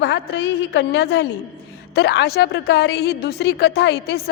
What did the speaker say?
शुभात्रयी ही कन्या झाली. तर अशा प्रकारे ही दुसरी कथा इथे.